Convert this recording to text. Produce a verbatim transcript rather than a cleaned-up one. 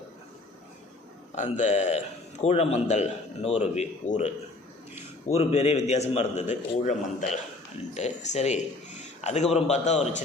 அந்த கூழமந்தல்னு ஒரு ஊர் ஊர் பேரே வித்தியாசமாக இருந்தது, கூழமந்தல்ன்ட்டு. சரி, அதுக்கப்புறம் பார்த்தா ஒரு சின்ன.